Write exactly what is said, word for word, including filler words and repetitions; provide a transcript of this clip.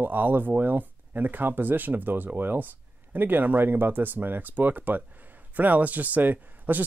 Olive oil, and the composition of those oils. And again, I'm writing about this in my next book, but for now, let's just say, let's just